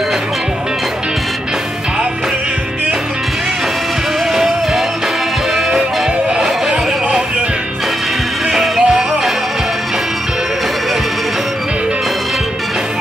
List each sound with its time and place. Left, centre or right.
4.3 s music: centre
8.5 s music: centre